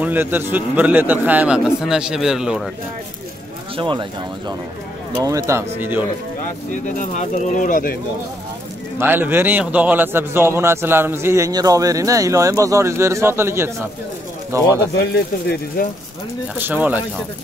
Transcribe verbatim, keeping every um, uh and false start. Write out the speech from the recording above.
O'n litr sut, bir litr qaymoqi sinashga berilaverar ekan. Yaxshi mol ekan jonivor. Davom etamiz videoni. Rossiyadan ham xaridor bo'laveradi endi. Mayli, bering, xudo xolasa biz obunachilarimizga yengilroq bering, iloyim bozoringiz berib sotilib ketsin. Xudo xolasa. bir litr dedingiz-a? Yaxshi mol ekan.